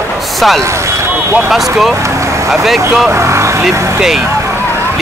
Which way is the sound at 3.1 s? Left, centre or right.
Right.